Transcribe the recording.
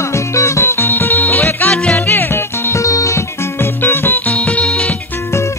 Wekateni.